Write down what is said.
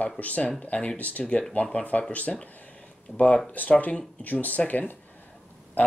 5% and you'd still get 1.5%. But starting June 2nd,